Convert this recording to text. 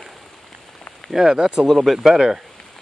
Yeah, that's a little bit better.